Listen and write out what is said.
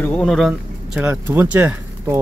그리고 오늘은 제가 두 번째 또